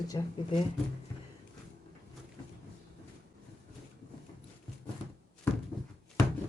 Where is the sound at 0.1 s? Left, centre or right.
Centre.